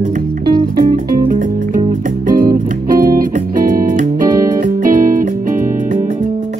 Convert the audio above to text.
(no speech)